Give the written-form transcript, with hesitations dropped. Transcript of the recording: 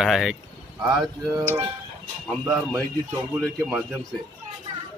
रहा है। आज आमदार महेश जी चौगुले के माध्यम से।